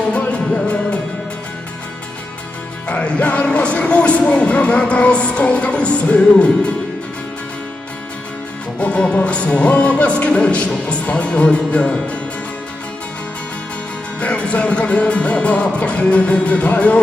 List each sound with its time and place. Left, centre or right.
0.1 s music: left
2.8 s music: left
8.8 s music: left
14.2 s music: left